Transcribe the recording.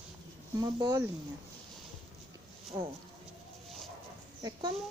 Uma bolinha. Ó. É como